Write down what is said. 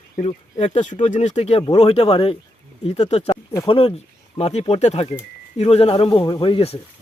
কিন্তু একটা ছোটো জিনিস থেকে বড় হইতে পারে, এটা তো এখনও মাটি পড়তে থাকে, ইরোশন আরম্ভ হয়ে গেছে।